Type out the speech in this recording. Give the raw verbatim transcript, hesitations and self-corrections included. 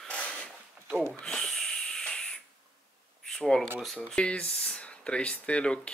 Oh, Swallow ăsta. trei stele, ok.